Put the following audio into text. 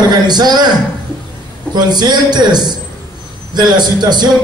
Organizada, conscientes de la situación.